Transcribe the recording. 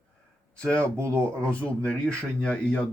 Це було розумне рішення, і я